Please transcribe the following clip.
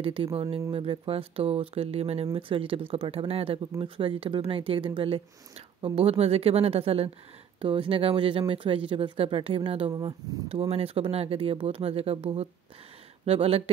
रही थी मॉर्निंग में ब्रेकफास्ट, तो उसके लिए मैंने मिक्स वेजिटेबल्स का पराठा बनाया था, क्योंकि मिक्स वेजिटेबल बनाई थी एक दिन पहले और बहुत मज़े के बना था सालन। तो इसने कहा मुझे जब मिक्स वेजिटेबल्स का पराठा ही बना दो मम्मा, तो वो मैंने इसको बना के दिया। बहुत मज़े का, बहुत मतलब अलग।